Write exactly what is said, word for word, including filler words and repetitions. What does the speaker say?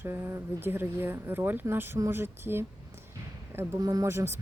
Відіграє роль в нашому житті, бо ми можемо.